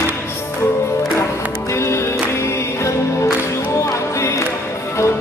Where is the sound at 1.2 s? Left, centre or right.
Left.